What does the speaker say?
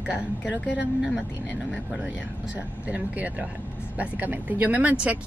Creo que era una matiné, no me acuerdo ya. O sea, tenemos que ir a trabajar, pues, básicamente. Yo me manché aquí.